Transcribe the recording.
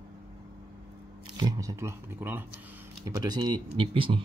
Okey, macam tu lah, lebih kurang lah. Ni patut sini nipis ni.